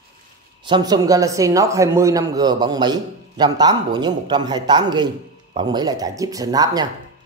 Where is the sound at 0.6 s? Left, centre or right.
Centre.